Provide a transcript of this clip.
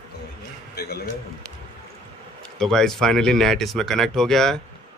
तो guys finally net इसमें connect हो गया है।